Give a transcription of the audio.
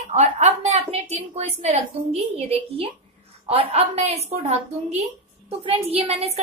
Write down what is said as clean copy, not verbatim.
और अब मैं अपने टिन को इसमें रख दूंगी, ये देखिए, और अब मैं इसको ढक दूंगी। तो फ्रेंड्स ये मैंने इसका